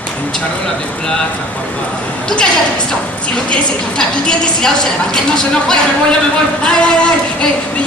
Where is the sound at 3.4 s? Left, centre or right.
Centre.